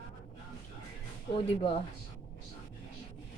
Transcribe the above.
O, di ba?